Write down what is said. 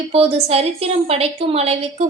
இப்போது சரித்திரம் படைக்கும் அளவிற்கு.